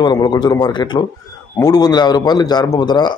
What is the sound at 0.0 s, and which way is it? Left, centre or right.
A man's voice, centre.